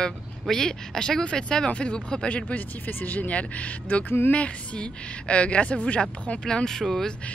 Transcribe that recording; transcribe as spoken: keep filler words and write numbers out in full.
Vous voyez, à chaque fois que vous faites ça, ben, en fait, vous propagez le positif et c'est génial. Donc merci, euh, grâce à vous, j'apprends plein de choses.